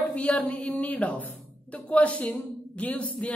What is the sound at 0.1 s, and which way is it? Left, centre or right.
Speech, left.